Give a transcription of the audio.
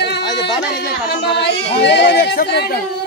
आज बाबा।